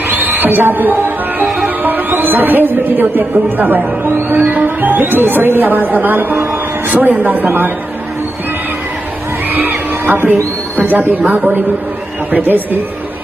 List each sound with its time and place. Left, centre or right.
0.1 s music: right
1.8 s speech: right
4.5 s a man's voice: right
9.5 s music: right
10.8 s a man's voice: right